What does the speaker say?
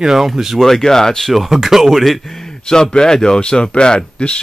You know, this is what I got, so I'll go with it. It's not bad, though. It's not bad. This